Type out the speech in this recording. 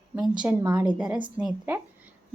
Mention ಮಾಡಿದ್ದಾರೆ ಸ್ನೇಹಿತರೆ.